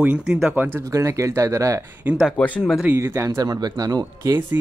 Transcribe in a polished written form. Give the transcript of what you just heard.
ಇಂತಿಂಥ ಕಾನ್ಸೆಪ್ಟ್ಸ್ಗಳನ್ನ ಕೇಳ್ತಾ ಇದ್ದಾರೆ, ಇಂಥ ಕ್ವಶನ್ ಬಂದರೆ ಈ ರೀತಿ ಆನ್ಸರ್ ಮಾಡ್ಬೇಕು ನಾನು. KC.